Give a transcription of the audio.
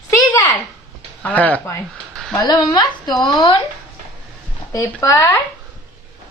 Caesar. আমার point. বলো মামা, স্টোন পেপার।